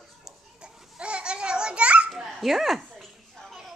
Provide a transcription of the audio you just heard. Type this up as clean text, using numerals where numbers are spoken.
Udah? Yeah.